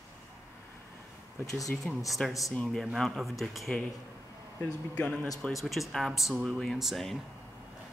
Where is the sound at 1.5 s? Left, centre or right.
Left.